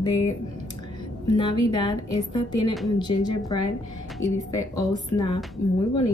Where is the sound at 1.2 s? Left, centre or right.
Centre.